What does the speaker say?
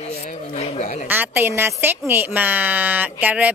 Tiền xét nghiệm mà.